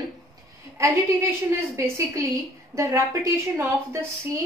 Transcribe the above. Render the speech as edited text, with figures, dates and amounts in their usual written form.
Alliteration is basically the repetition of the same